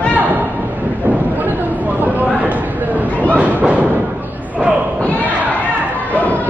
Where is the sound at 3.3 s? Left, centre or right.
Right.